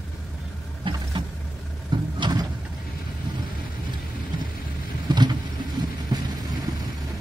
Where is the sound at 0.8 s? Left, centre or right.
Right.